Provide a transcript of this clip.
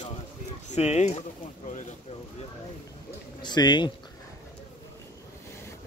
Sim. Todo o controle da ferrovia. Sim.